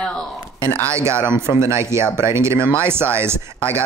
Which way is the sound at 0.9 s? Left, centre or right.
Right.